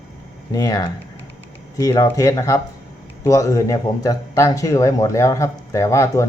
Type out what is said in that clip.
เนี่ย ที่เรา test นะครับ ตัวอื่นเนี่ยผมจะตั้งชื่อไว้หมดแล้วครับ แต่ว่าตัว